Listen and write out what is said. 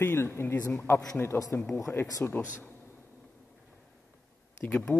Viel in diesem Abschnitt aus dem Buch Exodus. Die Geburt.